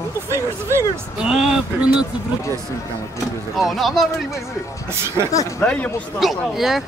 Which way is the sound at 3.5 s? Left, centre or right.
Centre.